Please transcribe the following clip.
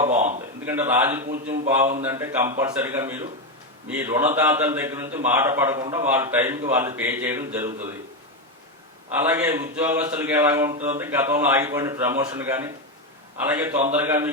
బాగుంది. ఎందుకంటే రాజపూజ్యం బాగుందంటే కంపల్సరీగా మీరు మీ రుణదాతల దగ్గర నుంచి మాట పడకుండా వాళ్ళ టైంకి వాళ్ళు పే చేయడం జరుగుతుంది. అలాగే ఉద్యోగస్తులకి ఎలాగ ఉంటుందంటే గతంలో ఆగిపోయిన ప్రమోషన్ కానీ, అలాగే తొందరగా.